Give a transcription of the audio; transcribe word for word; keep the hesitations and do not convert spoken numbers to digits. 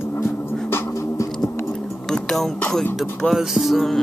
But don't quick to bust 'em.